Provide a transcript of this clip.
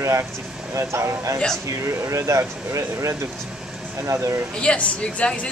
Reactive metal and he reduct another. Yes, exactly.